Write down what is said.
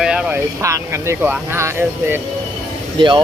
อร่อยทานกันดีกว่านะฮะ FC เดี๋ยว